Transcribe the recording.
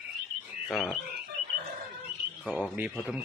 ก็ออกดีพอสม